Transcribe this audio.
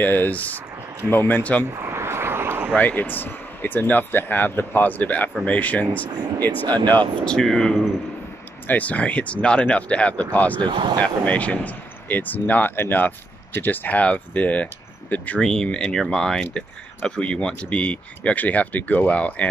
Is momentum, right? It's enough to have the positive affirmations. It's enough to, sorry, it's not enough to have the positive affirmations. It's not enough to just have the dream in your mind of who you want to be. You actually have to go out.